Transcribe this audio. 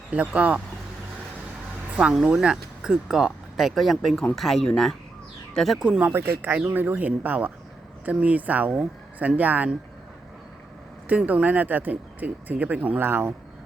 แล้วก็ ฝั่งนู้นน่ะ คือเกาะแต่ก็ยังเป็นของไทยอยู่นะ แต่ถ้าคุณมองไปไกลๆนู้นไม่รู้เห็นเปล่าอ่ะ จะมีเสาสัญญาณ ซึ่งตรงนั้นนะจะถึงจะเป็นของเรา